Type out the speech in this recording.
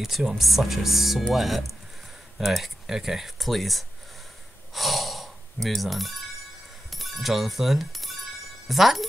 Too, I'm such a sweat. Okay, please. Muzan. Jonathan. Is that?